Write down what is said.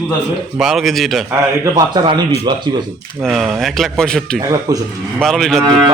দুধ আসবে। 12 কেজি এটা। হ্যাঁ, এটা বাচ্চা রানী বিট, বাচ্চি বাছুর। 1,65,000। 1,65,000। 12 লিটার দুধ।